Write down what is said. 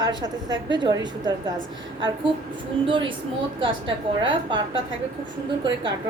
আর সাথে থাকবে জরি সুতার কাজ। আর খুব সুন্দর স্মুথ কাজটা করা, পাড়টা থাকবে খুব সুন্দর করে কাটা।